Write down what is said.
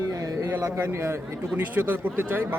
এই এলাকায় এটুকু নিশ্চয়তা করতে চাই।